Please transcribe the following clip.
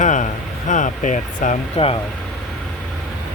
5 5839